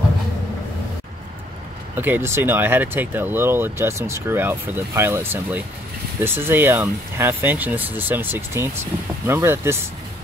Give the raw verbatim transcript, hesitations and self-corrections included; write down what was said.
Okay, just so you know, I had to take that little adjustment screw out for the pilot assembly. This is a um, half inch and this is a seven sixteenths. Remember that this